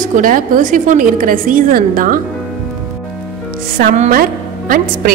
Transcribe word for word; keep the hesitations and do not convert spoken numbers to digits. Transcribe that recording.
கூட பெர்சிஃபோன் இருக்கிற சீசன் தான் summer and spring.